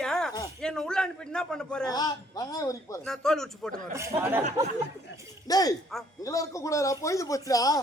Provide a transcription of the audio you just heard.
என்ன உள்ள அனுப்பிட்டு என்ன பண்ண போற? வெங்காயம் உரிக்க போறேன். நான் தோல் உரிச்சு போட்டு வரேன். டேய், இங்கெல்லாம் இருக்க கூடாதுடா, போயிது போச்சுடா.